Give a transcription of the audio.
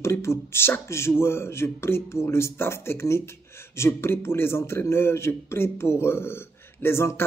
Prie pour chaque joueur, je prie pour le staff technique, je prie pour les entraîneurs, je prie pour les encadreurs.